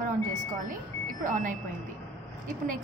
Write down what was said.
On చేసుకోవాలి. ఇప్పుడు on అయిపోయింది. ఇప్పుడు నెక్స్ట్.